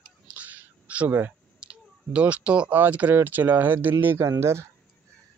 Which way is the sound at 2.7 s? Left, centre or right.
Right.